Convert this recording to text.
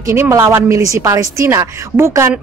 Ini melawan milisi Palestina, bukan.